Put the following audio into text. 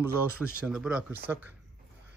Ağustos içinde bırakırsak.